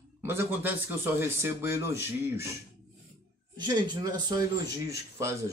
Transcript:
Mas acontece que eu só recebo elogios. Gente, não é só elogios que faz a